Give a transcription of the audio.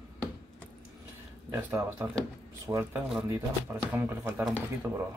Ya está bastante suelta, blandita. Parece como que le faltara un poquito, pero.